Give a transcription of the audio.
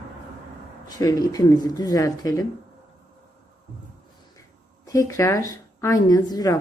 Şöyle ipimizi düzeltelim. Tekrar aynı zürafa.